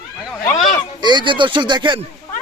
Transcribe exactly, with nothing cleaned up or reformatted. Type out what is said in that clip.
এই যে দর্শক দেখেন।